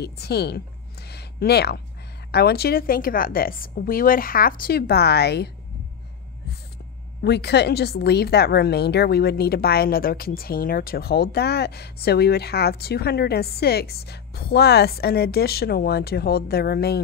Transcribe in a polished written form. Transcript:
18. Now, I want you to think about this. We would have to buy, we couldn't just leave that remainder. We would need to buy another container to hold that. So we would have 206 plus an additional one to hold the remainder.